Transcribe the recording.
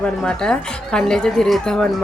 అనమాట. కళ్ళు అయితే తిరుగుతాం అనమాట.